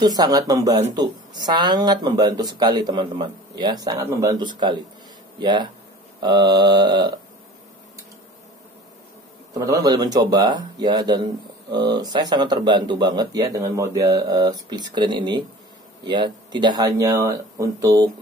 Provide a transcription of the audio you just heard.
Itu sangat membantu sekali teman-teman ya, sangat membantu sekali ya. Teman-teman boleh mencoba ya, dan saya sangat terbantu banget ya dengan model split screen ini ya, tidak hanya untuk